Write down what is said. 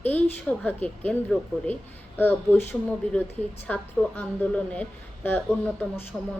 এই সভাকে কেন্দ্র করে বৈষম্য বিরোধী ছাত্র আন্দোলনের অন্যতম।